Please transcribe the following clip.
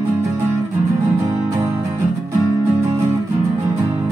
(no speech)